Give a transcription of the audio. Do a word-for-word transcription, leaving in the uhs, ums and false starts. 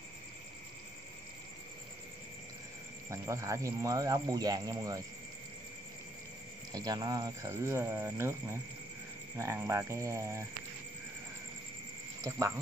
Mình có thả thêm mớ ốc bươu vàng nha mọi người, để cho nó khử nước nữa, nó ăn ba cái chất bẩn.